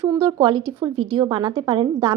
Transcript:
সুন্দর কোয়ালিটিফুল ভিডিও বানাতে পারেন। দামি।